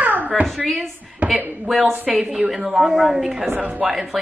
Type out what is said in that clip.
groceries, it will save you in the long run because of what inflation.